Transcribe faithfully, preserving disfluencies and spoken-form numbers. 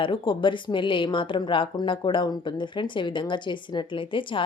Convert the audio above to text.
కొబ్బరి స్మెల్ ఏమాత్రం రాకుండా కూడా ఉంటుంది ఫ్రెండ్స్. ఈ విధంగా చేసినట్లయితే చాలా.